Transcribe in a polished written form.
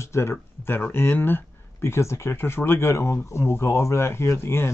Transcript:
That are in, because the character's really good, and we'll go over that here at the end.